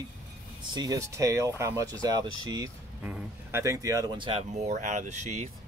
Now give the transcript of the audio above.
See his tail, how much is out of the sheath? Mm-hmm. I think the other ones have more out of the sheath.